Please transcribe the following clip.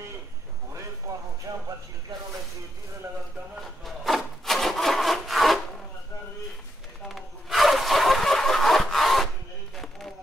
Curepto, Arrochapa, Chilcano, Leche, Tierra, Levantamiento. Tarde, estamos.